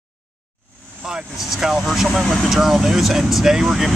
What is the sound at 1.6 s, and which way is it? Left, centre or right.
Speech, centre.